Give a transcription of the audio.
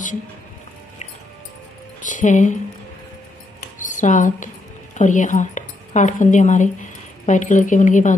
6, 7 और ये 8, 8 फंदे हमारे वाइट कलर के बनने के बाद।